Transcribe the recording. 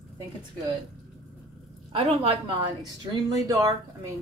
I think it's good. I don't like mine extremely dark. I mean,